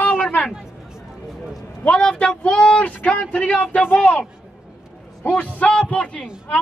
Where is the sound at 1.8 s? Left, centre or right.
Centre.